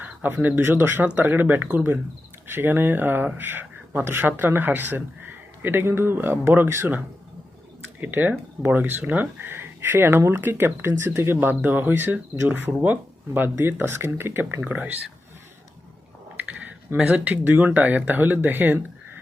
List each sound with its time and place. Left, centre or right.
0.0 s speech: right
8.0 s speech: right
16.4 s computer keyboard: right
17.0 s speech: right